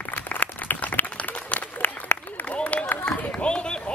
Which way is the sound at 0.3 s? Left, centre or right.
Left.